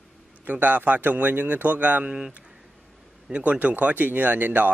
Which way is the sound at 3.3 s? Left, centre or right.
Right.